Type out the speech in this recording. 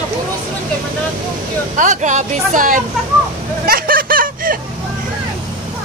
Ah, grabe sad.